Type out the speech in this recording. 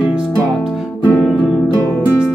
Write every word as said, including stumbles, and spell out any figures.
Quatro, um, dois,